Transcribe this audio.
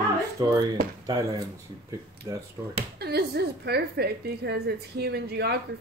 Story in Thailand. She picked that story. And this is perfect because it's human geography.